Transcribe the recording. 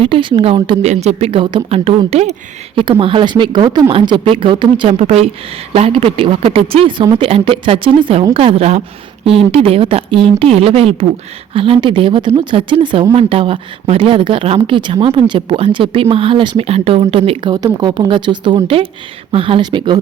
ఇరిటేషన్గా ఉంటుంది అని చెప్పి గౌతమ్ అంటూ ఉంటే ఇక మహాలక్ష్మి గౌతమ్ అని చెప్పి గౌతమ్ చెంపపై లాగిపెట్టి ఒక్కటిచ్చి, సుమతి అంటే చచ్చిన శవం కాదురా, ఈ ఇంటి దేవత, ఈ ఇంటి ఇలవేల్పు, అలాంటి దేవతను చచ్చిన శవం అంటావా, మర్యాదగా రామ్కి క్షమాపణ చెప్పు అని చెప్పి మహాలక్ష్మి అంటూ ఉంటుంది. గౌతమ్ కోపంగా చూస్తూ ఉంటే మహాలక్ష్మి